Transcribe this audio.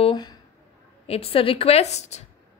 It's a request.